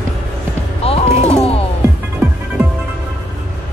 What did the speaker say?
Oh.